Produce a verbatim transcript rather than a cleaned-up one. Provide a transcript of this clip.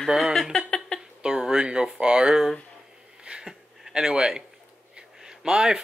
Burn. The ring of fire. Anyway, my